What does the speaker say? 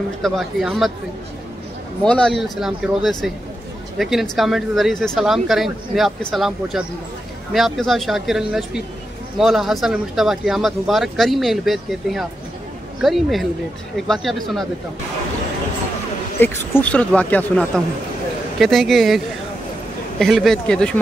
मुज्तबा की आमद पे मौला अली सलाम के रोज़े से यकीन इस कमेंट के ज़रिए से सलाम करें, मैं आपके सलाम पहुंचा दूंगा। मैं आपके साथ शाकिर अली नजफी, मौला हसन मुज्तबा की आमद मुबारक। करीम अहल बैत कहते हैं आपको, करीम अहल बैत। एक वाक़या भी सुना देता हूँ, एक खूबसूरत वाक़या सुनाता हूँ। कहते हैं कि एक अहल बैत के दुश्मन।